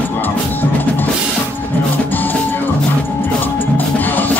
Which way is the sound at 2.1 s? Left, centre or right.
Left.